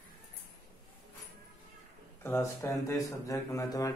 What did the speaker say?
Class 10th subject mathematics.